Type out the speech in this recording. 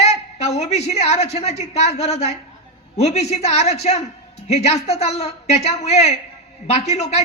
का ओबीसी आरक्षणाची का गरज आहे? ओबीसीचं आरक्षण हे जास्त चाललं, त्याच्यामुळे बाकी लोक.